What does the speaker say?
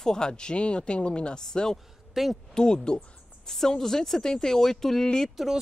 Forradinho, tem iluminação, tem tudo. São 278 litros.